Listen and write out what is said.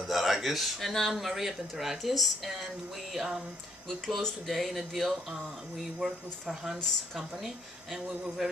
Pentarakis. And I'm Maria Pentarakis, and we closed today in a deal. We worked with Farhan's company, and we were very